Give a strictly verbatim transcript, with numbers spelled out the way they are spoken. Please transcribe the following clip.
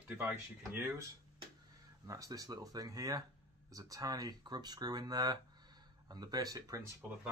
Device you can use, and that's this little thing here. There's a tiny grub screw in there, and the basic principle of that.